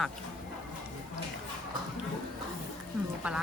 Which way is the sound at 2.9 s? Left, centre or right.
Centre.